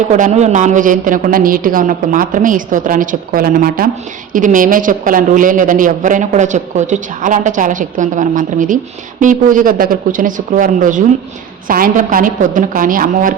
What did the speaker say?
కూడాను non veg ఏం తినకుండా నీట్గా ఉన్నప్పుడు మాత్రమే ఈ స్తోత్రాన్ని చెప్పుకోవాలన్నమాట. ఇది మేమే చెప్పుకోవాలని రూల్ ఏం లేదండి, ఎవరైనా కూడా చెప్పుకోవచ్చు. చాలా అంటే చాలా శక్తివంతమైన మంత్రం ఇది. మీ పూజ గది దగ్గర కూర్చొని శుక్రవారం రోజు సాయంత్రం కానీ పొద్దున కానీ అమ్మవారికి.